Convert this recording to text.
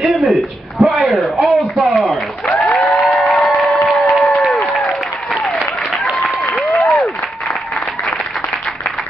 Image Choir All-Stars.